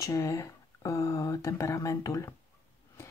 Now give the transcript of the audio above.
temperamentul.